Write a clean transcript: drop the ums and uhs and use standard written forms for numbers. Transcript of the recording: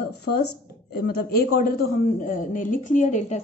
First मतलब एक order तो हमने लिख लिया डेल्टा।